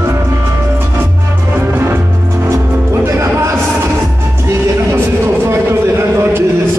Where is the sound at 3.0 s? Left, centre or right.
Right.